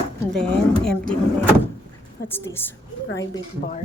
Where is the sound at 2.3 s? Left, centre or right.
Centre.